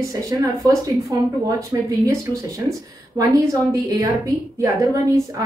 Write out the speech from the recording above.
Session are first informed to watch my previous two sessions. One is on the ARP, the other one is